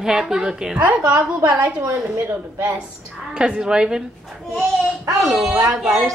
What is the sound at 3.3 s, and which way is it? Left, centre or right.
Speech, centre.